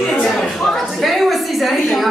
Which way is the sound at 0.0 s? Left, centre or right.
Centre.